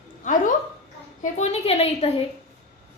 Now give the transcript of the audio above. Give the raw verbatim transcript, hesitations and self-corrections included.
आरू, हे कोणी केलं इथं हे?